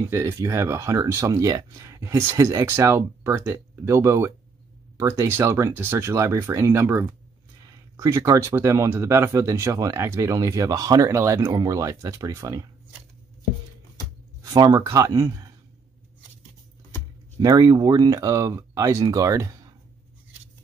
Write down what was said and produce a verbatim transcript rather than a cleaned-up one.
That if you have a hundred and some, yeah, it says exile birthday Bilbo birthday celebrant to search your library for any number of creature cards, put them onto the battlefield, then shuffle and activate only if you have a hundred and eleven or more life. That's pretty funny. Farmer Cotton. Merry Warden of Isengard.